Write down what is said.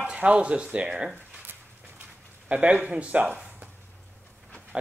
Tells us there about himself.